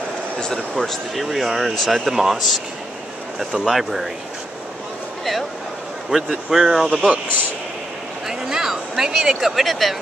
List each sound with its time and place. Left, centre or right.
0.7 s speech: centre
6.0 s speech: centre
7.0 s speech: right
8.3 s a sound: centre